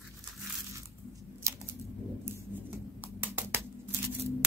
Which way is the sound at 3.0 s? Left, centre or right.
Centre.